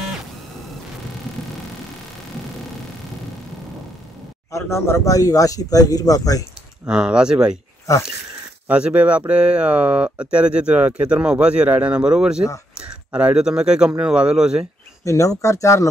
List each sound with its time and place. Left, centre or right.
4.5 s speech: left
6.9 s speech: centre
8.6 s speech: centre
15.0 s speech: left